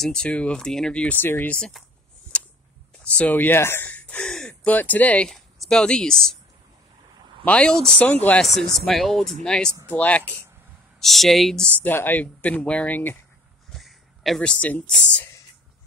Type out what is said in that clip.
Season 2 of the interview series. So yeah. But today, it's about these. My old sunglasses, my old nice black shades that I've been wearing ever since.